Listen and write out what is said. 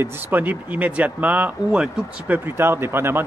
Disponible immédiatement ou un tout petit peu plus tard, dépendamment.